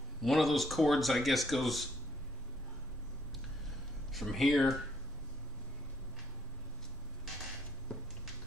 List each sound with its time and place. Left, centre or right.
0.2 s speech: centre
4.1 s speech: centre